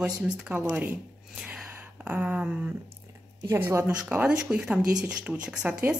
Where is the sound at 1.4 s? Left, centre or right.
Centre.